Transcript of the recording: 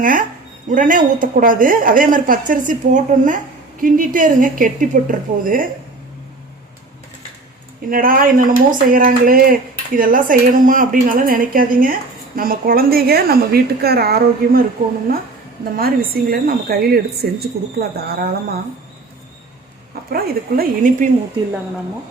உடனே ஊற்றக்கூடாது. அதே மாதிரி பச்சரிசி போட்டோன்னே கிண்டிகிட்டே இருங்க, கெட்டி போட்டுற போகுது. என்னடா என்னென்னமோ செய்கிறாங்களே, இதெல்லாம் செய்யணுமா அப்படின்னாலும் நினைக்காதீங்க. நம்ம குழந்தைங்க நம்ம வீட்டுக்கார ஆரோக்கியமாக இருக்கணும்னா இந்த மாதிரி விஷயங்களை நம்ம கையில் எடுத்து செஞ்சு கொடுக்கலாம் தாராளமாக. அப்புறம் இதுக்குள்ளே இனிப்பையும் ஊற்றிடலாங்க நம்ம.